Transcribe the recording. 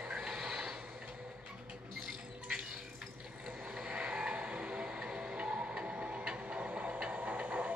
(no speech)